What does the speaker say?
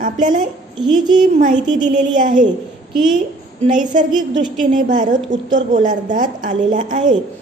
आपल्याला ही जी माहिती दिलेली आहे की नैसर्गिक दृष्टीने भारत उत्तर गोलार्धात आलेला आहे.